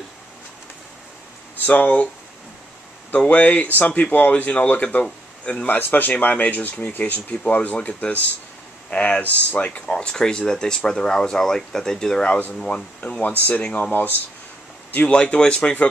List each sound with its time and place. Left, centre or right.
1.7 s speech: left
3.1 s speech: left
5.7 s speech: left
15.0 s speech: centre